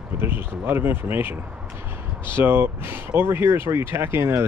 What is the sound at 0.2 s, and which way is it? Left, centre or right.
Speech, right.